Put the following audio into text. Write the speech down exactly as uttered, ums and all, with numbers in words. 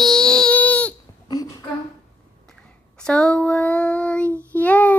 So, uh, yeah.